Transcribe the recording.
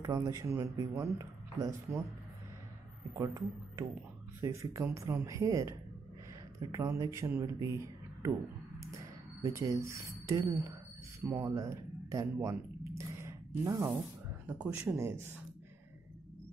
Transaction will be 1 plus 1 equal to 2. So if we come from here, the transaction will be 2, which is still smaller than 1. Now the question is,